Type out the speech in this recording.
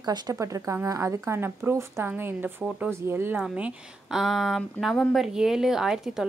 கஷ்டப்பட்டிருக்காங்க. அதுக்கான ப்ரூஃப் தாங்க இந்த ஃபோட்டோஸ் எல்லாமே. நவம்பர் 7, 19.